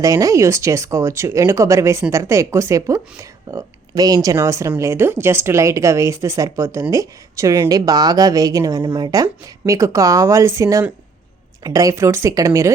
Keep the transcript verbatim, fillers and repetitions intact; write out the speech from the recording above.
ఏదైనా యూస్ చేసుకోవచ్చు. ఎండు కొబ్బరి వేసిన తర్వాత ఎక్కువసేపు వేయించిన అవసరం లేదు, జస్ట్ లైట్గా వేయిస్తే సరిపోతుంది. చూడండి, బాగా వేగినవి అనమాట. మీకు కావాల్సిన డ్రై ఫ్రూట్స్ ఇక్కడ మీరు.